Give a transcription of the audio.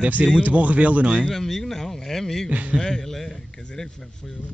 Deve ser muito bom revê-lo, não é? Amigo, amigo não, é amigo, não é? Ele é, quer dizer, foi